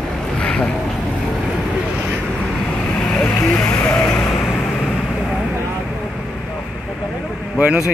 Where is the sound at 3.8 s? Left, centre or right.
Centre.